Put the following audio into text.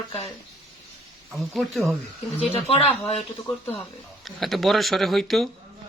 দরকার। আমার করতে হবে। কিন্তু যেটা করা হয় ওটা তো করতে হবে। হয়তো বড় সরে হইতো।